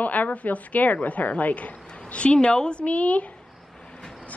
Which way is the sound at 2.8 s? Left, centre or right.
Left.